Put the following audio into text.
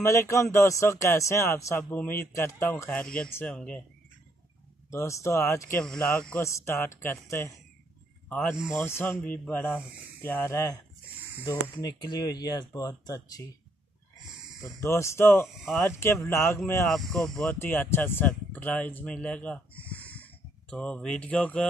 अस्सलाम दोस्तों, कैसे हैं आप सब? उम्मीद करता हूँ खैरियत से होंगे। दोस्तों आज के व्लॉग को स्टार्ट करते हैं। आज मौसम भी बड़ा प्यारा है, धूप निकली हुई है बहुत अच्छी। तो दोस्तों आज के व्लॉग में आपको बहुत ही अच्छा सरप्राइज मिलेगा, तो वीडियो को।